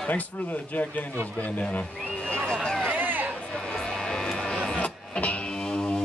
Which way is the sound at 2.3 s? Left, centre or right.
Left.